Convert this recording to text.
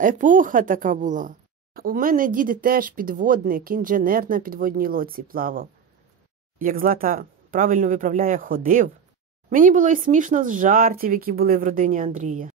Епоха така була. У мене дід теж підводник, інженер на підводній лодці плавав. Як Злата правильно виправляє, ходив. Мені було й смішно з жартів, які були в родині Андрія.